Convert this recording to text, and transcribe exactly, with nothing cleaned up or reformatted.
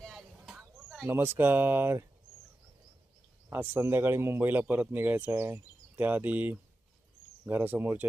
नमस्कार. आज संध्याकाळी मुंबईला परत निघायचं आहे. त्याआधी घरासमोरच्या.